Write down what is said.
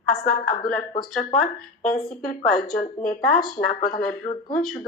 হাসনাত আব্দুল্লাহর পোস্টের পর এনসিপির কয়েকজন নেতা সেনাপ্রধানের বিরুদ্ধে শুধু